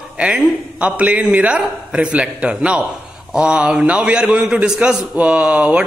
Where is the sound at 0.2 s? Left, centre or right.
Centre.